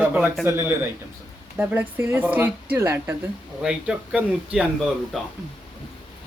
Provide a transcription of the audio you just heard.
XL ഒരു items. XXL slit ഉള്ള കേട്ടത്. റേറ്റ് ഒക്കെ 150 ഉള്ളൂ കേട്ടോ.